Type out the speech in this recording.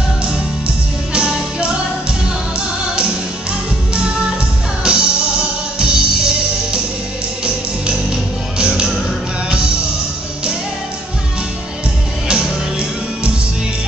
To have your son and my son again. Whatever happens, Whatever happens, whatever you see.